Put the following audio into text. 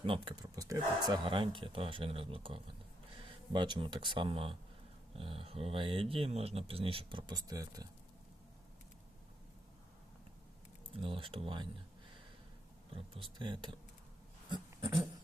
Кнопки пропустити — це гарантія того, що він розблокований. Бачимо так само Huawei ID можна пізніше пропустити. Налаштування. Пропустити.